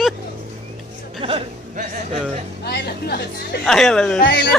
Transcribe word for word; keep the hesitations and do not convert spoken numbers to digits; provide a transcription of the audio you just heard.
Ay, alam.